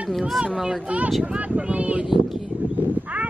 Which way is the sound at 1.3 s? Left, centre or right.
Right.